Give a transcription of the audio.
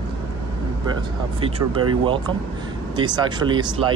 A feature very welcome. This actually is